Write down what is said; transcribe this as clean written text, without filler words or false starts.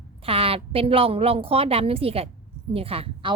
ถ้าเป็นร่องคอดำจังซี่ก็เนี่ยค่ะ เอา